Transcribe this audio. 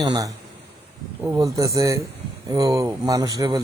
না। ও বলতেছে, ও মানুষরে।